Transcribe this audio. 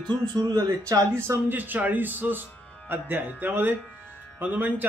इथून सुरू झाले. चालीसा म्हणजे 40 अध्याय. त्यामध्ये हनुमान.